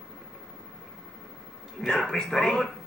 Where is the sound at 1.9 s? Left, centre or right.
Centre.